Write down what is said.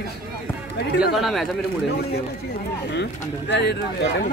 जि'यां थुआढ़ा मैच ऐ मेरे मुड़े निक्के ओह्।